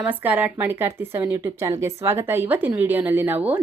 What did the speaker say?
ನಮಸ್ಕಾರ, ಅಟ್ಮಾಡಿ ಕಾರ್ತಿ 7 ಯೂಟ್ಯೂಬ್ ಚಾನಲ್ಗೆ ಸ್ವಾಗತ. ಇವತ್ತಿನ ವಿಡಿಯೋನಲ್ಲಿ ನಾವು